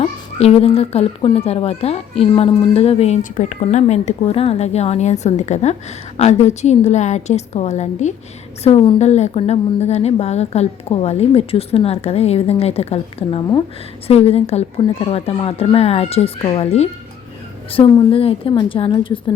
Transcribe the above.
ఈ విధంగా కలుపుకున్న తర్వాత ఇది మనం ముందుగా వేయించి పెట్టుకున్న మెంతికూర అలాగే ఆనియన్స్ ఉంది కదా, అది వచ్చి ఇందులో యాడ్ చేసుకోవాలండి. సో ఉండలు లేకుండా ముందుగానే బాగా కలుపుకోవాలి. మీరు చూస్తున్నారు కదా ఏ విధంగా అయితే కలుపుతున్నామో. సో ఈ విధంగా కలుపుకున్న తర్వాత మాత్రమే యాడ్ చేసుకోవాలి. సో ముందుగా అయితే మన ఛానల్ చూస్తున్న